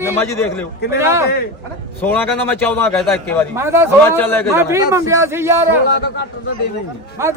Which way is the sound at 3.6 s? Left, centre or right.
Centre.